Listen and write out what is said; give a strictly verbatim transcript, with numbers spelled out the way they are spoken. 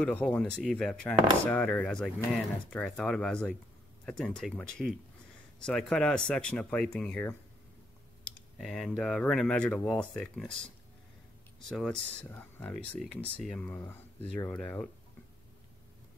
A hole in this E V A P trying to solder it. I was like, man, after I thought about it, I was like, that didn't take much heat. So I cut out a section of piping here, and uh, we're gonna measure the wall thickness. So let's, uh, obviously you can see I'm uh, zeroed out.